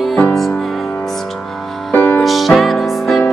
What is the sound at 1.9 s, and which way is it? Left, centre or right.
Music, left.